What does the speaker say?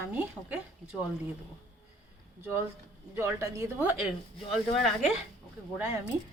আমি ওকে জল দিয়ে দেবো। জলটা দিয়ে দেবো। জল দেওয়ার আগে ওকে গোড়ায় আমি।